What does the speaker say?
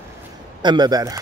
أما بعد.